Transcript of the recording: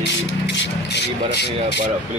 अभी बर्फ़ नहीं, बर्फ़।